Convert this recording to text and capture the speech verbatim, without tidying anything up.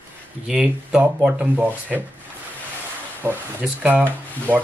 ये top bottom box है और जिसका बॉटम।